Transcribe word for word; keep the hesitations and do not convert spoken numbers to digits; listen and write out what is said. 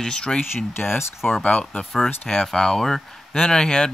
Registration desk for about the first half hour. Then I had